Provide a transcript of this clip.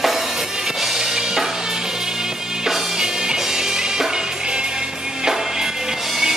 (no speech)